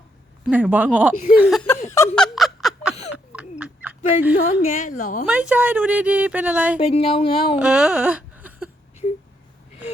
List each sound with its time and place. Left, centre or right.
0.4 s speech: centre
2.1 s snicker: centre
3.6 s a sound: centre
4.6 s a woman's voice: left
5.2 s speech: centre
6.7 s speech: left
7.5 s speech: centre